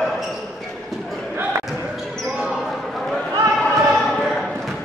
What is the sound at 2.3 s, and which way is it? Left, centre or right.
Basketball bounce, centre.